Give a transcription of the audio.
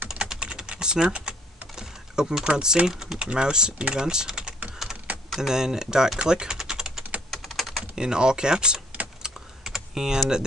Listener, open parenthesis, mouse event, and then dot click in all caps, and